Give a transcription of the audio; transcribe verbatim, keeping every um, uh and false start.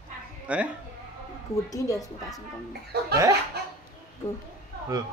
Eh? Gede ndasmu tak sungkem. Eh? Buh. Loh.